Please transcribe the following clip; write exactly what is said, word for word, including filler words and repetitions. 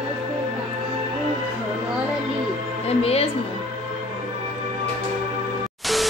Tá colocando, olha ali. É mesmo?